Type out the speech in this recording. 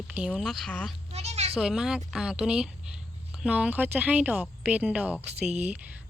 นิ้วนะคะ สวยมากตัวนี้ น้องเขาจะให้ดอกเป็นดอกสี